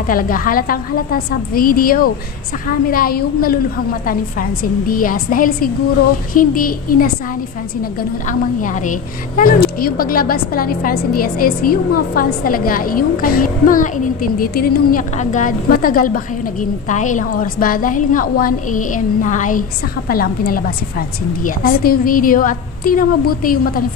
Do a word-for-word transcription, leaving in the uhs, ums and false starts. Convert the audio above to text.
Talaga halatang halata sa video, sa camera, yung naluluhang mata ni Francine Diaz dahil siguro hindi inasahan ni Francine na ganun ang mangyari. Lalo na yung paglabas pala ni Francine Diaz is yung mga fans talaga, yung kanyang mga inintindi. Tinanong niya kaagad, matagal ba kayo naghintay? Ilang oras ba? Dahil nga one A M na ay saka pa lang pinalabas si Francine Diaz. Narito yung video at tingnan mabuti yung mata ni